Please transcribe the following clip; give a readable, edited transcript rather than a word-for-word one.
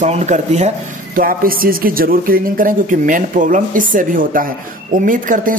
Sound करती है। तो आप इस चीज़ की जरूर क्लीनिंग करें क्योंकि मेन प्रॉब्लम इससे भी होता है। उम्मीद करते हैं।